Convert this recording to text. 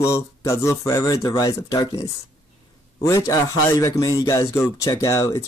Godzilla Forever: The Rise of Darkness, which I highly recommend you guys go check out. It's